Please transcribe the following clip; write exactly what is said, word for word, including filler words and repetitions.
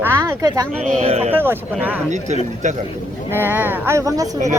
아, 그 장로님 차 끌고 오셨구나. 한 이틀 있다 갈 겁니다. 네. 아유, 반갑습니다.